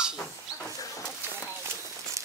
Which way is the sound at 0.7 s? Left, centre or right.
Left.